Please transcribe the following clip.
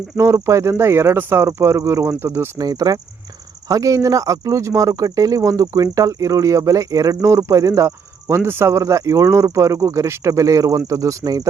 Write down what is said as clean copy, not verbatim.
800 ರೂಪಾಯಿದಿಂದ 2000 ರೂಪಾಯಿವರೆಗೂ ಇರುವಂಥದ್ದು ಸ್ನೇಹಿತರೆ. ಹಾಗೆ ಇಂದಿನ ಅಕ್ಲೂಜ್ ಮಾರುಕಟ್ಟೆಯಲ್ಲಿ ಒಂದು ಕ್ವಿಂಟಾಲ್ ಈರುಳ್ಳಿಯ ಬೆಲೆ 200 ರೂಪಾಯಿದಿಂದ 1700 ರೂಪಾಯಿವರೆಗೂ ಗರಿಷ್ಠ ಬೆಲೆ ಇರುವಂಥದ್ದು ಸ್ನೇಹಿತರೆ.